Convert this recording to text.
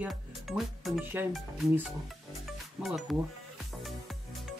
Мы помещаем в миску. Молоко.